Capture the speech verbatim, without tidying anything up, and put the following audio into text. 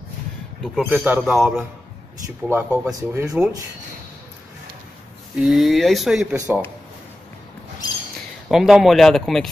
Do proprietário da obra estipular qual vai ser o rejunte. E é isso aí, pessoal. Vamos dar uma olhada como é que